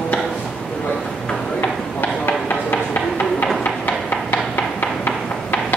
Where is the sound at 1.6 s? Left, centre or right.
Left.